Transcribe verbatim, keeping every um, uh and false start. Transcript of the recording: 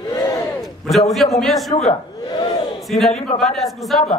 Mtauzia Mumias Sugar? Sinalipa baada ya siku saba.